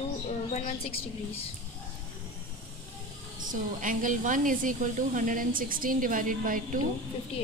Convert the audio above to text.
116 degrees. So angle 1 is equal to 116 divided by 2, 58.